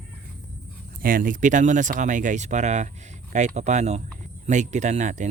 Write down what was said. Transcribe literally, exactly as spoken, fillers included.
Ayan, higpitan mo na sa kamay guys para kahit papano mahigpitan natin.